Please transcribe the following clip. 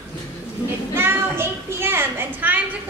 It's now 8 p.m. and time to